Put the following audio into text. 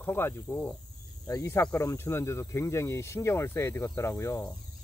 커가지고 이삭거름 주는데도 굉장히 신경을 써야 되겠더라고요.